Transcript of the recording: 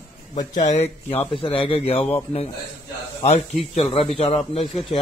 बच्चा है यहाँ पे से रह के गया वो अपने, आज ठीक चल रहा है बेचारा अपने। इसके।